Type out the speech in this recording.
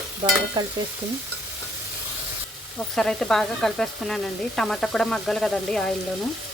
బాగా కలిపేసుకుని ఒకసారి అయితే బాగా కలిపేసుకున్నానండి. టమాటా కూడా మగ్గాలి కదండి ఆయిల్లోను.